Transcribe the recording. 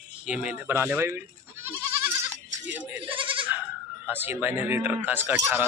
ये मेल है, बना ले भाई वीडियो। ये मेल है, हसीन भाई ने रेट रखा इसका 18।